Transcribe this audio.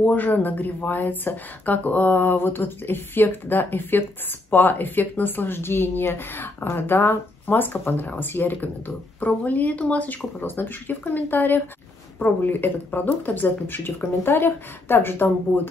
Кожа нагревается, как вот эффект, да, эффект спа, эффект наслаждения, да. Маска понравилась, я рекомендую. Пробовали эту масочку, пожалуйста, напишите в комментариях. Пробовали этот продукт, обязательно пишите в комментариях. Также там будет